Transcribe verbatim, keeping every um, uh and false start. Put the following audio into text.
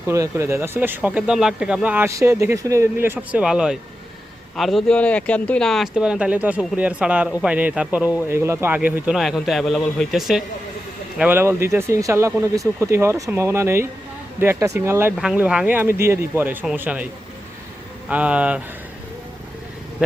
করে করে দেয়। আসলে শখের দাম লাখ টাকা, আমরা আসে দেখে শুনে নিলে সবচেয়ে ভালো হয়। আর যদি মানে একান্তই না আসতে পারেন তাহলে তো আর কুরিয়ার ছাড়ার উপায় নেই। তারপরেও এগুলো তো আগে হইতো না, এখন তো অ্যাভেলেবল হইতেছে, অ্যাভেলেবল দিতেছি ইনশাল্লাহ, কোনো কিছু ক্ষতি হওয়ার সম্ভাবনা নেই। দু একটা সিগন্যাল লাইট ভাঙলে ভাঙে, আমি দিয়ে দিই পরে, সমস্যা নেই। আর।